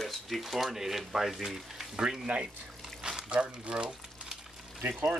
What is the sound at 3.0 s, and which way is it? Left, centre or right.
Water, centre.